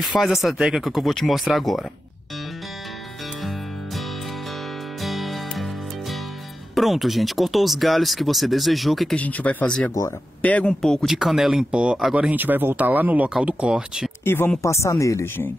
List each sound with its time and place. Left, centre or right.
0.2 s speech: centre
5.0 s music: centre
6.7 s speech: centre
9.1 s speech: left
10.8 s speech: centre
11.1 s speech: centre
11.7 s speech: centre
12.4 s speech: right
13.3 s speech: right
14.2 s speech: left
14.6 s speech: left